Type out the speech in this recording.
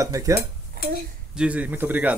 Como é que é? Diz aí, muito obrigado.